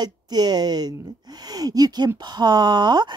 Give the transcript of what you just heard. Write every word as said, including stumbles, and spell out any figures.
You can paw.